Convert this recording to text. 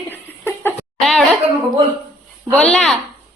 नाही आवडत? बोल. बोल ना.